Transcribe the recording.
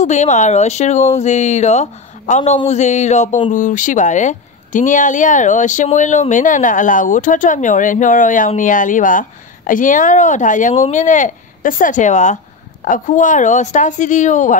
သူ့ဘေးမှာတော့ရွှေတိဂုံစေတီတော်အောင်တော်မူစေတီတော်ပုံတူရှိပါတယ်။ဒီနေရာလေးကတော့ရှင်မွေးလွန်းမင်းနန္ဒအလာကိုထွက်ထွက်မျော်တဲ့မျော်တော်ရောင်နေရာလေးပါ။အရင်ကတော့ဒါရန်ကုန်မြစ်နဲ့တစ်ဆက်တည်းပါ။အခုကတော့ Star City တို့ဘာ